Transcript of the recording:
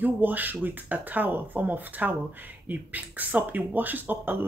You wash with a towel, form of towel, it picks up, it washes up a